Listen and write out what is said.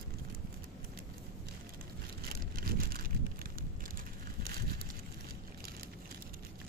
(no speech)